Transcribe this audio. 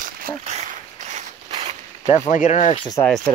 Definitely getting her exercise today.